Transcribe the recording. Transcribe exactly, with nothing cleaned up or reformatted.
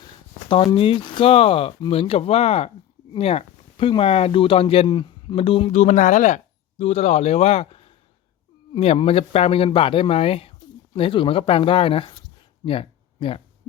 ตอนนี้ก็เหมือนกับว่าเนี่ยเพิ่งมาดูตอนเย็นมาดูดูมานานแล้วแหละ ดูตลอดเลยว่า เนี่ยมันจะแปลงเป็นเงินบาทได้ไหม ในที่สุดมันก็แปลงได้นะ เนี่ยเนี่ย